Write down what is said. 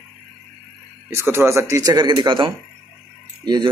इसको थोड़ा सा टीचर करके दिखाता हूँ। ये जो।